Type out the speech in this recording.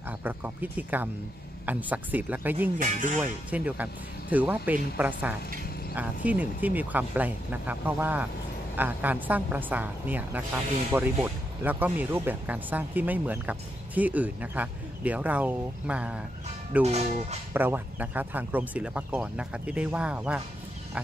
ประกอบพิธีกรรมอันศักดิ์สิทธิ์และก็ยิ่งใหญ่ด้วย เช่นเดียวกัน ถือว่าเป็นปราสาท ที่หนึ่งที่มีความแปลกนะคะเพราะว่าการสร้างปราสาทเนี่ยนะคะมีบริบทแล้วก็มีรูปแบบการสร้างที่ไม่เหมือนกับที่อื่นนะคะ เดี๋ยวเรามาดูประวัตินะคะทางกรมศิลปากรนะคะที่ได้ว่า